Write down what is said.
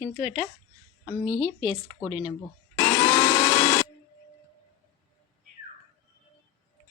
কিন্তু এটা মিহি পেস্ট করে নেব।